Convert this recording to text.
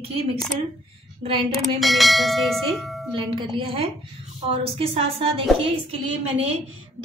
देखिए mixer grinder में मैंने इस तरह से इसे ब्लेंड कर लिया है। और उसके साथ साथ देखिए इसके लिए मैंने